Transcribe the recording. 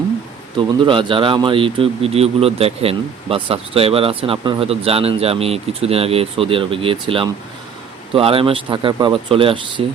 তো বন্ধুরা, যারা আমার ইউটিউব ভিডিওগুলো দেখেন বা সাবস্ক্রাইবার আছেন, আপনারা হয়তো জানেন যে আমি কিছুদিন আগে সৌদি আরবে গিয়েছিলাম। তো 2.5 মাস থাকার পর আবার চলে আসছি।